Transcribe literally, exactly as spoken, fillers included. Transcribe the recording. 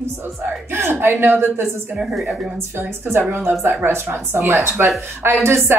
I'm so sorry. I know that this is gonna hurt everyone's feelings because everyone loves that restaurant so Yeah. much, but I've decided.